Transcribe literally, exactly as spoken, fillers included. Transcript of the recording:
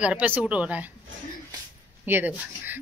घर पे सूट हो रहा है। ये देखो।